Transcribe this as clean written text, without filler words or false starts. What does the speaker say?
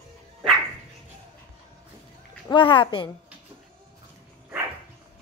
What happened?